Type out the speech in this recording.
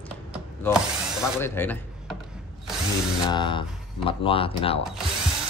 Rồi, các bác có thể thấy này, nhìn mặt loa thế nào ạ?